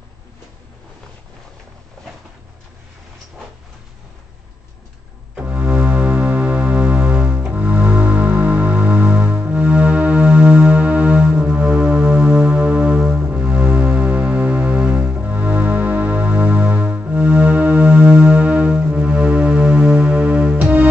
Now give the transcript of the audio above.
(no speech)